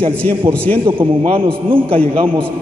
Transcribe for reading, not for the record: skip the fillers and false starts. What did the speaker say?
Al 100% como humanos nunca llegamos.